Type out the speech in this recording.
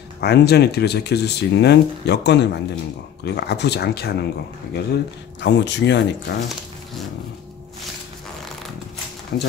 완전히 뒤로 제껴줄 수 있는 여건을 만드는 거, 그리고 아프지 않게 하는 거, 이거를 너무 중요하니까 환자.